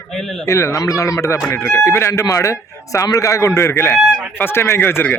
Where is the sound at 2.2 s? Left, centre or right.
Left.